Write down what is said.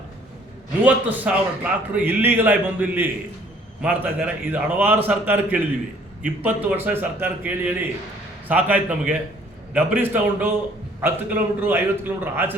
30,000 tractor ಇಲ್ಲೀಗಲಾಗಿ ಬಂದು ಇಲ್ಲಿ ಮಾಡ್ತಾ ಇದ್ದಾರೆ. ಇದು ಹಲವಾರು ಸರ್ಕಾರ ಕೇಳಿದ್ದೀವಿ. 20 ವರ್ಷ ಸರ್ಕಾರ ಕೇಳಿ ಹೇಳಿ ಸಾಕಾಯ್ತು ನಮಗೆ. ಡಬ್ರೀಸ್ ತಗೊಂಡು 10 ಕಿಲೋಮೀಟ್ರು, 50 ಕಿಲೋಮೀಟ್ರ್ ಆಚೆ.